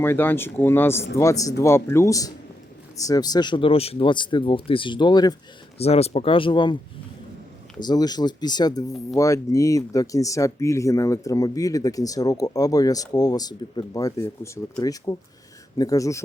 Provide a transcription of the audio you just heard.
Майданчику у нас 22. Це все, що дорожче 22 тисяч доларів. Зараз покажу вам. Залишилось 52 дні до кінця пільги на електромобілі. До кінця року обов'язково собі придбайте якусь електричку. Не кажу, що